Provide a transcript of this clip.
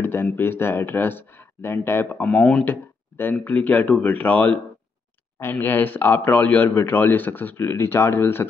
Then paste the address, then type amount, then click here to withdrawal. And guys, after all your withdrawal is successfully, recharge will successfully.